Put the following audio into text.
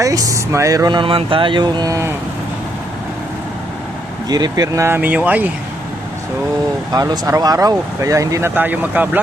Guys, mayroon na naman tayong gi-repair na Mio i. So, halos araw-araw, kaya hindi na tayo magka-vlog.